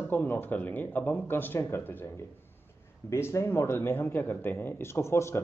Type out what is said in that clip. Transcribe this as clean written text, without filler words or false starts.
सबको हम नोट कर लेंगे। अब हम कंस्ट्रेंट करते जाएंगे। बेसलाइन मॉडल में हम क्या करते हैं, इसको फोर्स करते।